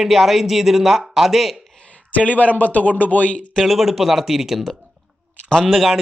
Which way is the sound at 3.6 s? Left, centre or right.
Centre.